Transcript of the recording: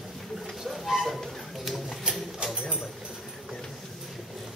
Oh, really?